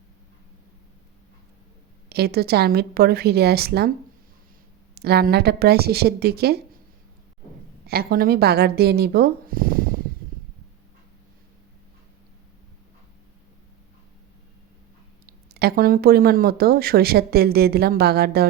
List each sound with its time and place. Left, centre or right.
2.0 s speech: right
4.9 s speech: right
7.9 s speech: right
15.3 s speech: right